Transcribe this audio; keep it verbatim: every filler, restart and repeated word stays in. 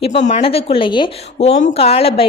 இப்போ மனதுக்குள்ளேயே ஓம் கால.